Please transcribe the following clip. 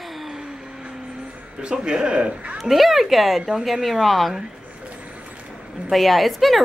They're so good. They are good, don't get me wrong. But yeah, it's been a